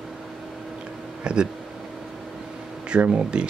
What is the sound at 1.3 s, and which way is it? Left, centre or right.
Speech, right.